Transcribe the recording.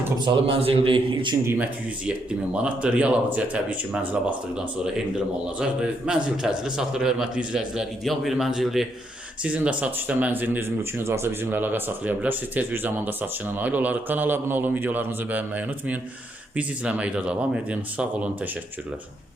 Kupçalı mənzildir. İlkin qiyməti 107 min manatdır. Real alıcıya təbii ki, mənzilə baxdıqdan sonra endirim olunacaqdır. Mənzil təcili satılır, hörmətli izləyicilər, ideal bir mənzildir. Sizin də satışda mənziliniz, mülkünüz varsa bizimlə əlaqə saxlaya bilərsiniz. Tez bir zamanda satışına nail olarıq. Kanala abunə olun, videolarımızı bəyənməyi unutmayın. Bizi izləməkdə davam edin. Sağ olun, təşəkkürlər.